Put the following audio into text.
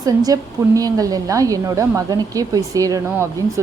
செஞ்ச புண்ணியங்கள் எல்லாம் என்னோட மகனுக்கே போய் சேரணும் அப்படின்னு.